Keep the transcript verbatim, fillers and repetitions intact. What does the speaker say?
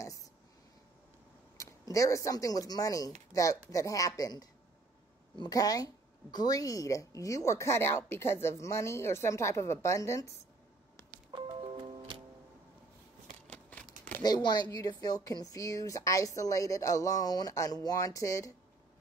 There is something with money that, that happened. Okay? Greed. You were cut out because of money or some type of abundance. They wanted you to feel confused, isolated, alone, unwanted.